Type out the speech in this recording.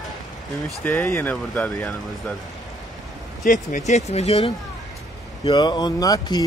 Ümüş də yenə buradadır, yanımızdadır. Getmə, getmə görüm. Yo, onlar pis.